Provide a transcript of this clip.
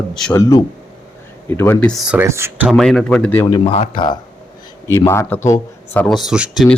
జల్లు. ఇటువంటి శ్రేష్టమైనటువంటి దేవుని మాట, ఈ మాటతో సర్వ సృష్టిని.